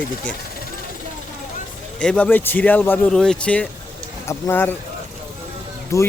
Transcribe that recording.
এদিকে এইভাবে সিরিয়ালভাবে রয়েছে আপনার দুই।